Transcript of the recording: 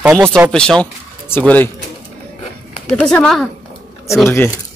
Pode mostrar o peixão. Segura aí. Depois você amarra. Segura aqui.